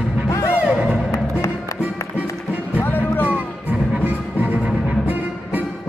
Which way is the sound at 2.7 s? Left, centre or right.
Left.